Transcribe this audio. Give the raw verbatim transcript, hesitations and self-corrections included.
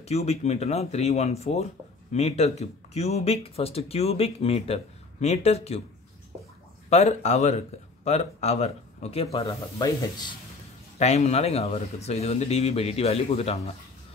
Cubic மீட்டர்னா three one four meter cube. Cubic first cubic meter meter cube per ஹவருக்கு per hour okay per hour by H டைம்னால இங்கே அவர் இருக்குது. So இது வந்து TV by DD value கொடுத்துட்டாங்க.